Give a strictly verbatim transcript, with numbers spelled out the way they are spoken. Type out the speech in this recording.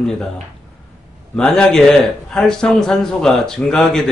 만약에 활성산소가 증가하게